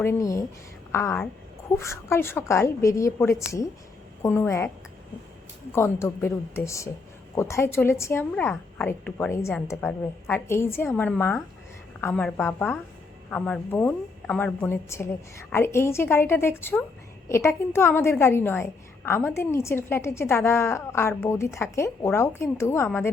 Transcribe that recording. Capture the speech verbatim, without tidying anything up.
করে নিয়ে আর খুব সকাল সকাল বেরিয়ে পড়েছি কোনো এক গন্তব্যের উদ্দেশ্যে। কোথায় চলেছি আমরা আর একটু পরেই জানতে পারবে। আর এই যে আমার মা, আমার বাবা, আমার বোন, আমার বোনের ছেলে। আর এই যে গাড়িটা দেখছো, এটা কিন্তু আমাদের গাড়ি নয়। আমাদের নিচের ফ্ল্যাটে যে দাদা আর বৌদি থাকে, ওরাও কিন্তু আমাদের।